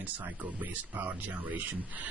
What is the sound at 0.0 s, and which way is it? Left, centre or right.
Speech, right.